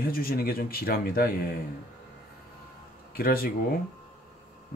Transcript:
해주시는 게 좀 길합니다. 예. 길하시고.